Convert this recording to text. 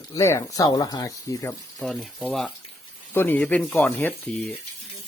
แรงเสาละ5 ขีดครับ ตอนนี้ เพราะว่าตัวนี้จะเป็นก้อนเห็ดที่